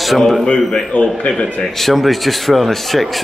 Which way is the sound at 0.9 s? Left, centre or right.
Left.